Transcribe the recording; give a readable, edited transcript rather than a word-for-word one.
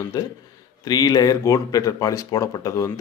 வந்து 3 layer gold plated polish போடப்பட்டது வந்து.